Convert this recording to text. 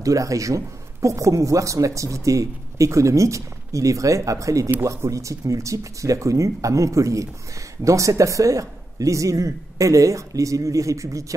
De la région pour promouvoir son activité économique, il est vrai, après les déboires politiques multiples qu'il a connus à Montpellier. Dans cette affaire, les élus LR, les élus Les Républicains,